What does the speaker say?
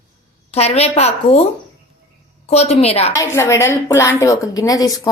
కరివేపాకు, కొత్తిమీర. ఇట్లా వెడల్పు లాంటి ఒక గిన్నె.